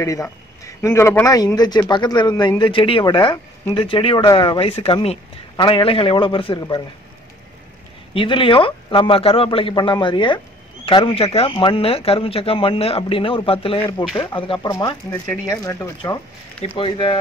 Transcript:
செடி தான். இன்னும் சொல்லப்போனால் இந்த பக்கத்தில் இருந்த இந்த செடியை விட இந்த செடியோட வயசு கம்மி. ஆனால் இலைகள் எவ்வளோ பெருசு இருக்குது பாருங்கள். இதுலேயும் நம்ம கருவேப்பிலைக்கு பண்ண மாதிரியே கரும்பு சக்கை மண், கரும்பு சக்கை மண் அப்படின்னு ஒரு 10 லேயர் போட்டு அதுக்கப்புறமா இந்த செடியை நட்டு வச்சோம். இப்போ இதை